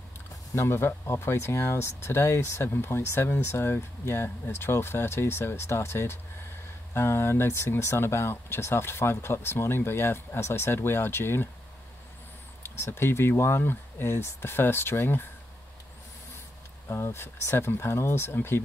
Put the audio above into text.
Number of operating hours today, 7.7, so yeah, it's 12:30, so it started noticing the sun about just after 5 o'clock this morning, but yeah, as I said, we are June. So PV1 is the first string of 7 panels, and PV